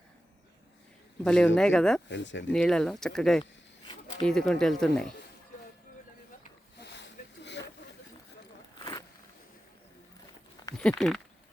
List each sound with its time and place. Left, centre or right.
1.2 s speech: centre
2.0 s speech: left
2.5 s speech: centre
6.7 s sniff: left
8.8 s a sound: centre
10.8 s speech: centre